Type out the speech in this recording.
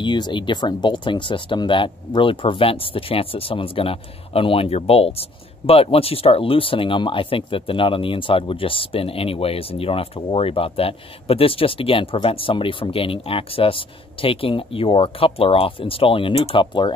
Use a different bolting system that really prevents the chance that someone's going to unwind your bolts. But once you start loosening them, I think that the nut on the inside would just spin anyways, and you don't have to worry about that. But this just, again, prevents somebody from gaining access, taking your coupler off, installing a new coupler.